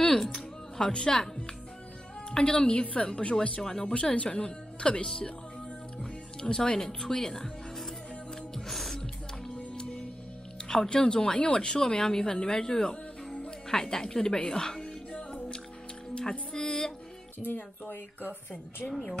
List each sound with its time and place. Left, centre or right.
0.0 s music: centre
0.7 s speech: centre
2.3 s speech: centre
3.6 s speech: centre
3.9 s speech: left
8.5 s music: centre
9.8 s music: centre
10.7 s a woman's voice: centre
16.2 s music: centre
17.4 s speech: left